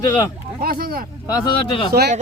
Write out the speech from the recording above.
টাকা। 5000। 5000 টাকা।